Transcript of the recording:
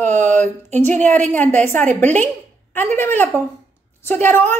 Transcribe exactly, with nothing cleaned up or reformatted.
Engineering and the S R A building and the developer. So they are all.